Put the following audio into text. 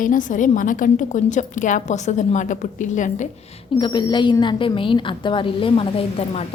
అయినా సరే మనకంటూ కొంచెం గ్యాప్ వస్తుంది అనమాట పుట్టిల్లు అంటే. ఇంకా పెళ్ళి అయ్యిందంటే మెయిన్ అత్తవారిల్లే మనదైద్ది అనమాట.